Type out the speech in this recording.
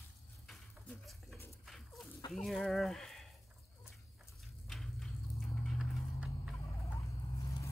Let's go through here.